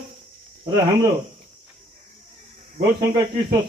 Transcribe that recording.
र हाम्रो गौरीशङ्कर कृष्ण।